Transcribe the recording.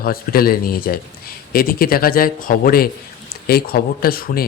হসপিটালে নিয়ে যায়। এদিকে দেখা যায় খবরে এই খবরটা শুনে।